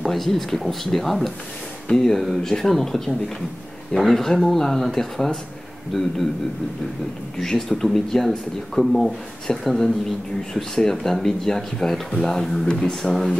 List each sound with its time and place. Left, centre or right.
0.0 s speech: centre
7.3 s speech: centre